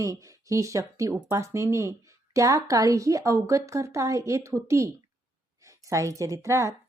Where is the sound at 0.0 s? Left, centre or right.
Right.